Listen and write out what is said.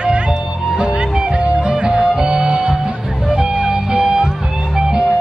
(no speech)